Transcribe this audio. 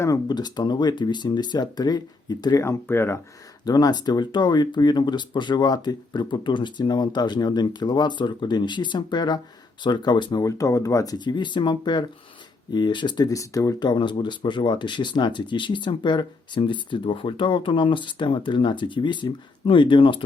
Буде становити 83,3 ампера. 12 вольтова, відповідно, буде споживати при потужності навантаження 1 кВт 41,6 ампера, 48 вольтова 28 ампер, і 60 вольтова у нас буде споживати 16,6 ампер, 72 вольтова автономна система 13,8, ну і 90.